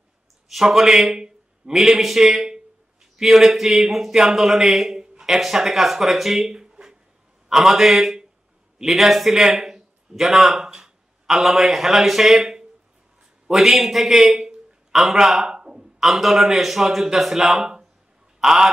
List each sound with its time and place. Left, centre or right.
0.5 s a man's voice: centre
1.1 s a sound: centre
1.8 s a man's voice: centre
15.5 s a sound: centre
16.0 s a man's voice: centre
18.4 s fowl: centre